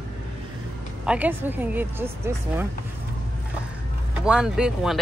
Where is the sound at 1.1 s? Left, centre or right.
Centre.